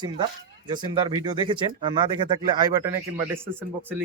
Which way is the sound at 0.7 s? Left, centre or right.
Centre.